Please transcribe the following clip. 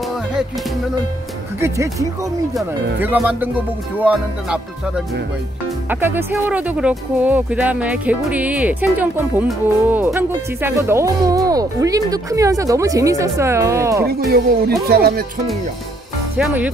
해주시면은 그게 제 즐거움이잖아요. 네. 제가 만든 거 보고 좋아하는데 나쁠 사람이 누가 있지. 아까 그 세월호도 그렇고 그 다음에 개구리 생존권 본부 한국지사가 너무 울림도 크면서 너무 재밌었어요. 네. 그리고 요거 우리 사람의 초능력. 제가 한번.